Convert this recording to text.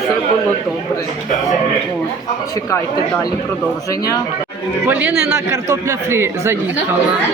Все було добре. От, чекайте далі продовження. Полінина картопля фрі заїхала.